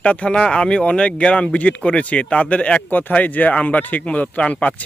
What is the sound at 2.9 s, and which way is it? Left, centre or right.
Speech, left.